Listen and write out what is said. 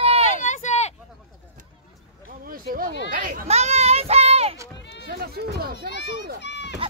¡Vamos ese! ¡Vamos ese, vamos! ¡Vamos ese! ¡Ya la zurda, ya la zurda!